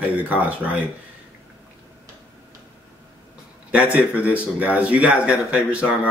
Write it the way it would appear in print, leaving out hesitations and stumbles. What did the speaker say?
Pay the Cost, right? That's it for this one, guys. You guys got a favorite song?